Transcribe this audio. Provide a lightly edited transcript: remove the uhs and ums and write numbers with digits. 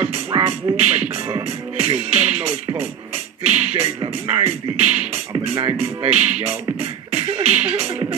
The rhyme rule maker, huh? Shoot, let them know it's Pope. 50 Shades of 90. I'm a 90 baby, yo.